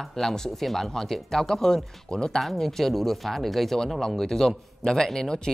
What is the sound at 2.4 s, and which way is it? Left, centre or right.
Speech, centre.